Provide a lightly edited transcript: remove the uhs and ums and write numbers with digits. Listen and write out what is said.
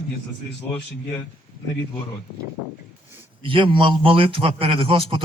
За цей злочин є невідворотні. Є молитва перед Господом.